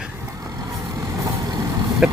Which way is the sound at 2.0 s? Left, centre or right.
Centre.